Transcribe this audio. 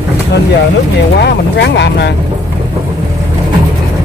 Nên giờ nước nhiều quá mình cũng ráng làm nè.